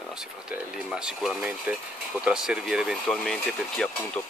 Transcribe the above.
Nostri fratelli, ma sicuramente potrà servire eventualmente per chi appunto.